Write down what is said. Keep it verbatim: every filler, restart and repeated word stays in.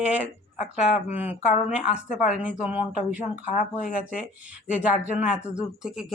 একটা কারণে আসতে পারেনি, তো মনটা ভীষণ খারাপ হয়ে গেছে যে যার জন্য এত দূর থেকে।